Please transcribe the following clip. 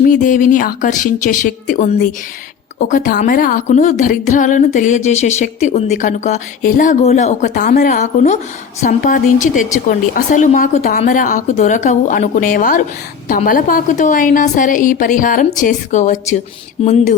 లక్ష్మీదేవిని ఆకర్షించే శక్తి ఉంది. ఒక తామర ఆకును దరిద్రాలను తెలియజేసే శక్తి ఉంది. కనుక ఎలాగోలా ఒక తామర ఆకును సంపాదించి తెచ్చుకోండి. అసలు మాకు తామర ఆకు దొరకవు అనుకునేవారు తమలపాకుతో అయినా సరే ఈ పరిహారం చేసుకోవచ్చు. ముందు.